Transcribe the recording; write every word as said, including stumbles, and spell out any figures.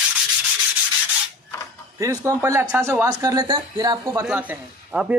फिर इसको हम पहले अच्छा से वॉश कर लेते हैं, फिर आपको बतलाते हैं। आप ये।